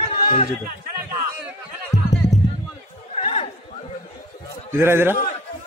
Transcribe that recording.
খেলছে তো। इधर इधर।